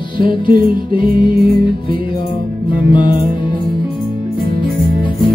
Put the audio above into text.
Said Tuesday you'd be off my mind.